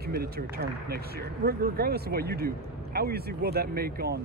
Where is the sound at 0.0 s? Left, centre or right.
Right.